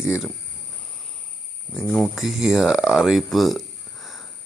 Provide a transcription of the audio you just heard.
ചേരും. നിങ്ങൾക്ക് ഈ അറിയിപ്പ്.